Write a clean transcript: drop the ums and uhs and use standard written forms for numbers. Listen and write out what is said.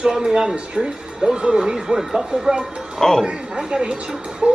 Saw me on the street, those little knees wouldn't buckle, bro. Oh. I ain't gotta hit you.